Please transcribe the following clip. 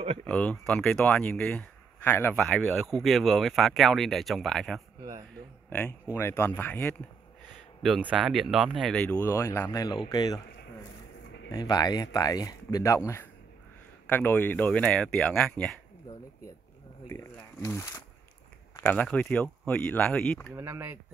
Ừ, toàn cây to, nhìn cái hai là vải vì ở khu kia vừa mới phá keo đi để trồng vải phải không? Vâng, đúng. Đấy, khu này toàn vải hết. Đường xá điện đóm này đầy đủ rồi, làm này là ok rồi. Đấy, vải tại Biển Động này. Các đồi đồi bên này tỉa ác nhỉ. Rồi nó tỉa hơi thiếu lá. Ừ. Cảm giác hơi thiếu, hơi ít, lá hơi ít. Nhưng mà năm nay.